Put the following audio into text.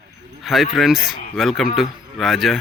Hi friends, welcome to Raja.